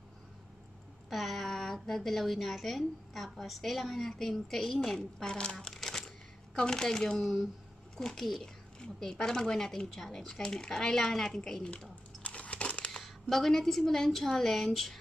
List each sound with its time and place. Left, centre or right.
1.1 s a woman's voice: centre
5.2 s a woman's voice: centre
5.8 s a sound: centre
6.5 s a woman's voice: centre
12.2 s crumpling: left
13.0 s a woman's voice: centre